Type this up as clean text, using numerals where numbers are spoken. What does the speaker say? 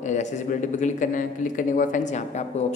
Accessibility पे click करना है। क्लिक करने के बाद फ्रेंड्स यहाँ पे आपको।